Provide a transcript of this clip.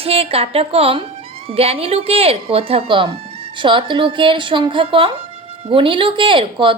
কাটা কম, জ্ঞানী লোকের কথা কম, সৎ লোকের সংখ্যা কম, গুণী লোকের।